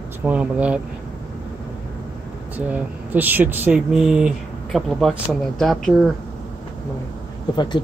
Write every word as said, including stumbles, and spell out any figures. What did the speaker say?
What's going on with that? But, uh, this should save me a couple of bucks on the adapter. My, if I could.